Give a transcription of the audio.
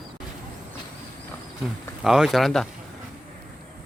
아우, 잘한다.